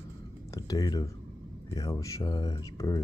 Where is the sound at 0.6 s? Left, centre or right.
Centre.